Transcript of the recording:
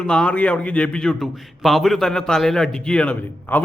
നാറിയെ അവിടേക്ക് ജയിപ്പിച്ചു വിട്ടു. ഇപ്പം അവർ തന്നെ തലയിൽ അടിക്കുകയാണ്. അവർ.